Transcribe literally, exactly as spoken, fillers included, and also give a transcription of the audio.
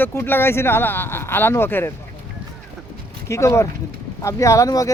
কুট লাগাইছেন আলান ওয়াকারের, কি খবর? আপনি আলান ওয়াকার।